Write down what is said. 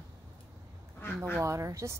In the water. Just